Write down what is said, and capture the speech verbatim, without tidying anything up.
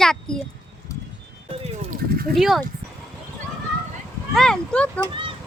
जाती है वीडियोस. तो.